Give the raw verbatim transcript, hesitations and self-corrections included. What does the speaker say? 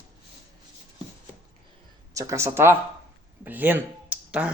Ця красота. Блін. Та.